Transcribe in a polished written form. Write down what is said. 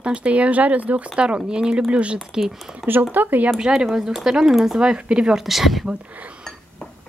Потому что я их жарю с двух сторон. Я не люблю жидкий желток, и я обжариваю с двух сторон и называю их перевертышами. Вот.